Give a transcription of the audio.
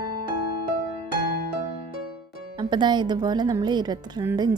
അപ്പോൾ ഇതാ ഇതുപോലെ നമ്മൾ 22 ഇഞ്ച്.